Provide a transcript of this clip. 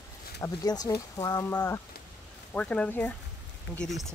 Up against me while I'm working over here and get these.